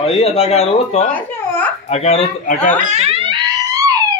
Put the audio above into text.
Aí, a da garota, ó. A garota.